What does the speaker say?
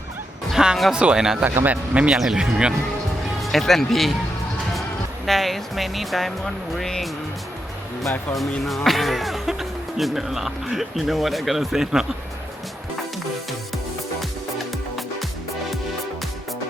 ห้างก็สวยนะ แต่ก็แบบไม่มีอะไรเลยเหมือนกัน S&P There is many diamond ring. Buy for me now. You know เหรอ You know what I'm gonna say เหรอ?